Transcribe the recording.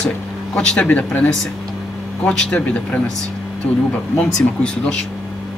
Ko će tebi da prenese? Ko će tebi da prenese tu ljubav? Momcima koji su došli.